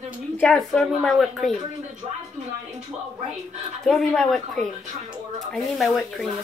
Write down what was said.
Jazz, throw me my whipped cream. Throw me my whipped cream. I need my whipped cream.